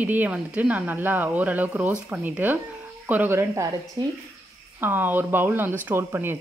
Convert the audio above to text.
இதையே வந்துட்டு நான் நல்லா ஓரளவுக்கு ரோஸ்ட் பண்ணிவிட்டு கொரகொரன்ட்டு அரைச்சி ஒரு பவுலில் வந்து ஸ்டோர் பண்ணி.